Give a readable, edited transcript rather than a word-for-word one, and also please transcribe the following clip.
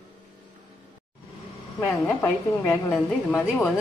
பாருங்க, பைப்பிங் பேக்லேருந்து இது மாதிரி ஒரு